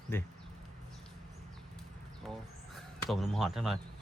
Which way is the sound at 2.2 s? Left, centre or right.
Centre.